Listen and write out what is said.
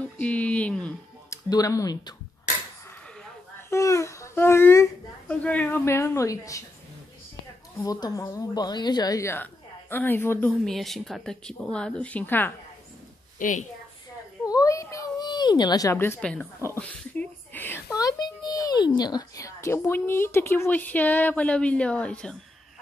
E dura muito. Aí, agora é meia-noite. Vou tomar um banho já já. Ai, vou dormir. A Xinká tá aqui do lado. Xinká? Ei. Oi, menina. Ela já abre as pernas. Ó. Oi, menina. Que bonita que você é, maravilhosa.